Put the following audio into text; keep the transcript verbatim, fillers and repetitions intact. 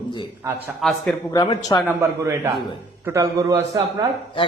জি। আচ্ছা, আজকের প্রোগ্রামের ছয় নাম্বার গরু এটা। জি ভাই। টোটাল গরু আছে আপনার?